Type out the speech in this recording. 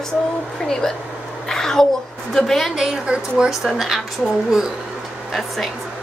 So pretty, but ow! The Band-Aid hurts worse than the actual wound. That's saying something.